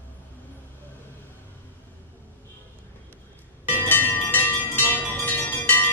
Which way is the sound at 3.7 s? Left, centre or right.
Left.